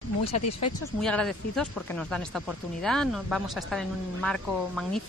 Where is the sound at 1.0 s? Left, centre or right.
Centre.